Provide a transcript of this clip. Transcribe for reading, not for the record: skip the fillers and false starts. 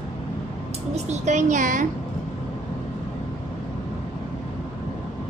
Yung sticker niya.